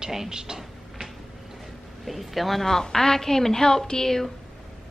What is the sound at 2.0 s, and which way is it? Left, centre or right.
Speech, centre.